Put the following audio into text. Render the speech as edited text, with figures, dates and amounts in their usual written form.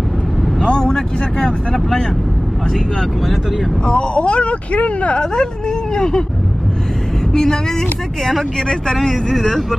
No, una aquí cerca de donde está la playa. Así como en esta orilla. Oh, no quiere nada el niño. Mi novio dice que ya no quiere estar en mis videos.